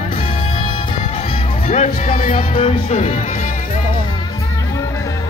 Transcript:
Ropes coming up very soon.